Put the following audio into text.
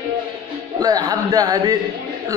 الله يحفظها حبيب.